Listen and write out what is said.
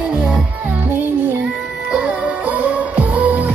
Maniac, maniac.